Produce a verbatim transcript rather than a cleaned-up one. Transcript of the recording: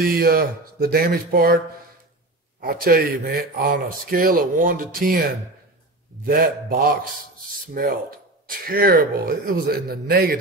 The, uh, the damaged part, I tell you, man, on a scale of one to ten, that box smelled terrible. It was in the negative.